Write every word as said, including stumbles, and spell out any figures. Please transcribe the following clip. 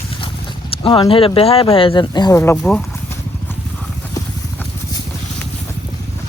On হেটা বেহায় বেহায় যেন লাগবো।